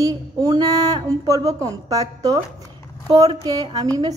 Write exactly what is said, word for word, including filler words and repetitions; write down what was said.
Una, un polvo compacto, porque a mí me